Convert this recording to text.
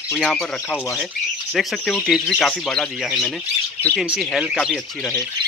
वो यहाँ पर रखा हुआ है। देख सकते हो केज भी काफ़ी बड़ा दिया है मैंने, क्योंकि इनकी हेल्थ काफ़ी अच्छी रहे।